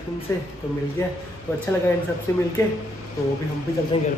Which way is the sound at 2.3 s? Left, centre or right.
Centre.